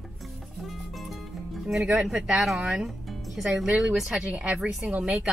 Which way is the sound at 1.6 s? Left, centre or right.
Centre.